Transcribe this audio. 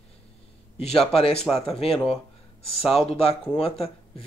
E já aparece lá, tá vendo? Ó, saldo da conta.